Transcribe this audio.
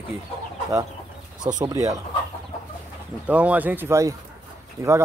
Aqui, tá? Só sobre ela. Então a gente vai devagar.